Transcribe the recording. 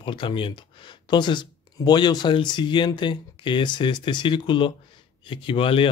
Comportamiento. Entonces voy a usar el siguiente, que es este círculo, equivale.